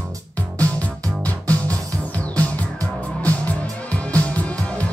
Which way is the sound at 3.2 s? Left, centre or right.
Left.